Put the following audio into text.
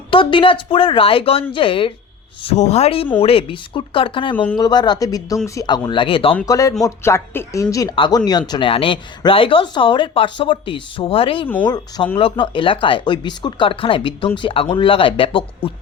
উত্তর দিনাজপুরের রায়গঞ্জের সোহারি মোড়ে বিস্কুট কারখানায় মঙ্গলবার রাতে বিধ্বংসী আগুন লাগে। দমকলের মোট 4টি ইঞ্জিন আগুন নিয়ন্ত্রণে আনে। রায়গঞ্জ শহরের পার্শ্ববর্তী সোহারি মোড় সংলগ্ন এলাকায় ওই বিস্কুট কারখানায় বিধ্বংসী আগুন লাগায় ব্যাপক।